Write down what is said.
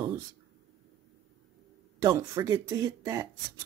Don't forget to hit that subscribe.